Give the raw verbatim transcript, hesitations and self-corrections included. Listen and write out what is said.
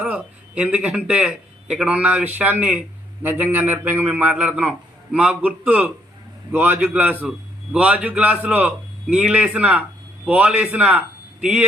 ఎందుకంటే ఇక్కడ ఉన్న విషయాన్ని నిజంగా నిర్భయంగా మేము మాట్లాడుతున్నాం. మా గుర్తు గాజు గ్లాసు. గాజు గ్లాసులో నీళ్ళేసిన, పాలేసిన, టీ.